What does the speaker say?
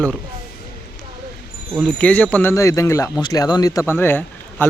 ಒಂದು KGF ಒಂದೊಂದು ಇದ್ದಂಗಿಲ್ಲ mostly. ಅದೊಂದು ಇತ್ತಪ್ಪ ಅಂದರೆ.